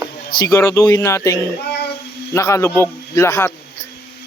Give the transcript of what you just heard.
Siguraduhin natin nakalubog lahat.